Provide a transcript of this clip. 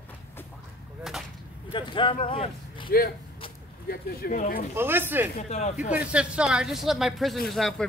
You got the camera on? Yeah. You got that shit on camera. But listen, you could have said, sorry, I just let my prisoners out for